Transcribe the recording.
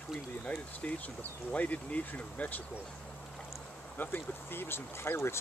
Between the United States and the blighted nation of Mexico. Nothing but thieves and pirates.